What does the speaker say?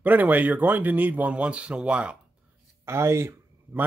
But anyway, you're going to need one once in a while. My